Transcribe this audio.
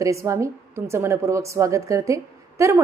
स्वामी, तुमचं मनपूर्वक स्वागत करते. तर.